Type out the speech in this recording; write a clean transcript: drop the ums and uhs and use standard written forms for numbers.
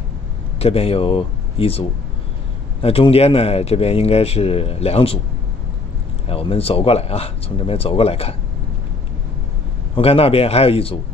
这边有一组，那中间呢，这边应该是两组。哎，我们走过来啊，从这边走过来看，我看那边还有一组。